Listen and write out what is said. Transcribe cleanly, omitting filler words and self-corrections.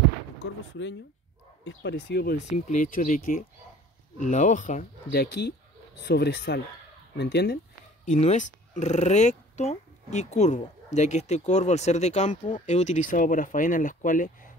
El corvo sureño es parecido por el simple hecho de que la hoja de aquí sobresale, ¿me entienden? Y no es recto y curvo, ya que este corvo, al ser de campo, es utilizado para faenas en las cuales